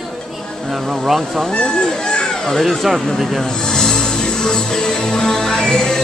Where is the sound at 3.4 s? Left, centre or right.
Centre.